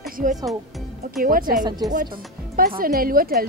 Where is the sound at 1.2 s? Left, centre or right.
Right.